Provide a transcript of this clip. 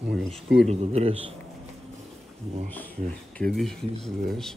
Muy oscuro, ¿tú crees? No sé, qué difícil es.